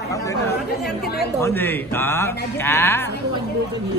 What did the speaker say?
Món gì? Đó, cá.